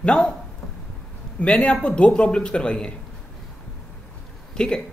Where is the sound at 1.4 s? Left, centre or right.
Left.